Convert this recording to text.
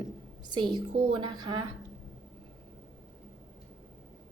4 คู่นะคะ